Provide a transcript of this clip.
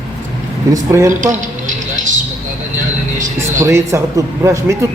Inisprayan pa. Spray at saka toothbrush. May